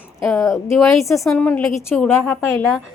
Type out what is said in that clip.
दिवाळीचा सण म्हटलं की चिवडा हा पहिला.